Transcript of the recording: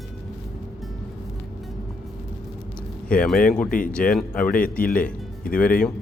ഹേമയും കൂട്ടി ജയൻ അവിടെ എത്തിയില്ലേ ഇതുവരെയും?